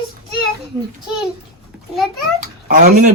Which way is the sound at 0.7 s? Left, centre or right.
Centre.